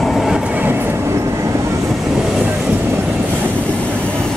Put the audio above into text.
(no speech)